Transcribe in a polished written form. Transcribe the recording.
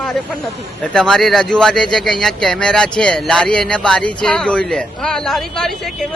મારે પણ નથી. તમારી રજૂઆત એ છે કે અહીંયા કેમેરા છે, લારી એને બારી છે, એ જોઈ લે. હા, લારી બારી છે. કેમેરા.